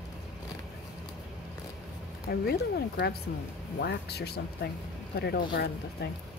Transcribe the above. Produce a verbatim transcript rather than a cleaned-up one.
I really want to grab some wax or something and put it over on the thing.